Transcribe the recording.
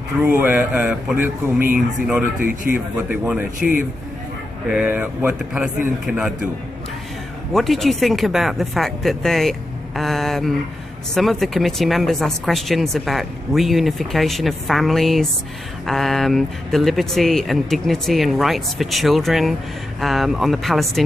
Through political means in order to achieve what they want to achieve, what the Palestinians cannot do. What did you think about the fact that some of the committee members asked questions about reunification of families, the liberty and dignity and rights for children on the Palestinian